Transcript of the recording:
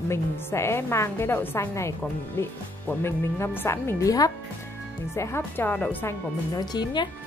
Mình sẽ mang cái đậu xanh này của mình ngâm sẵn, mình đi hấp. Mình sẽ hấp cho đậu xanh của mình nó chín nhé.